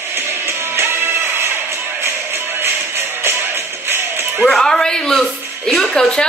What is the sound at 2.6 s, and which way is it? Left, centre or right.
Music, right.